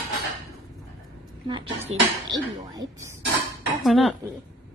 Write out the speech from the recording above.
Not just use baby wipes. That's Why not? Baby.